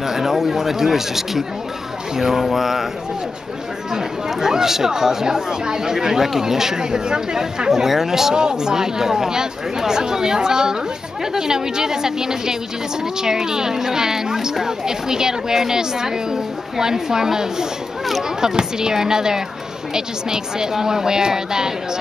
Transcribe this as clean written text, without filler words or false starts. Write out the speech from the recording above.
And all we want to do is just keep, you know, what would you say, causing recognition or awareness of what we need there. Yeah, absolutely. It's all, you know, we do this at the end of the day, we do this for the charity, and if we get awareness through one form of publicity or another, it just makes it more aware that